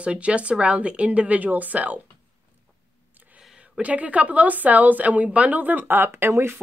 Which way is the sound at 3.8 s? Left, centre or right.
Right.